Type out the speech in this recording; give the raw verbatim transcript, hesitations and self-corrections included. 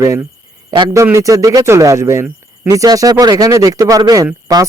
একদম নিচের দিকে চলে আসবেন। নিচে আসার পর এখানে দেখতে পারবেন।